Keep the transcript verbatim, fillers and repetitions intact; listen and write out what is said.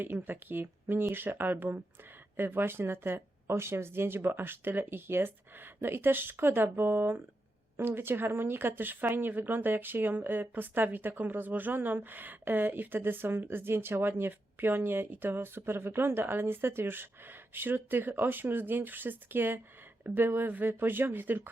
Im taki mniejszy album właśnie na te osiem zdjęć, bo aż tyle ich jest. No i też szkoda, bo wiecie, harmonika też fajnie wygląda, jak się ją postawi taką rozłożoną i wtedy są zdjęcia ładnie w pionie i to super wygląda, ale niestety już wśród tych ośmiu zdjęć wszystkie były w poziomie, tylko.